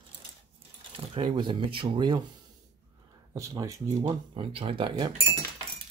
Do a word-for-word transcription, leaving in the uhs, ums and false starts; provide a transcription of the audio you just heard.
Okay, with a Mitchell reel. That's a nice new one. I haven't tried that yet.